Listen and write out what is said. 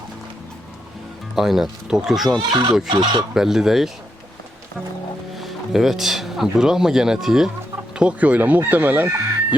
Aynen. Tokyo şu an tüy döküyor. Çok belli değil. Evet. Brahma genetiği Tokyo ile muhtemelen.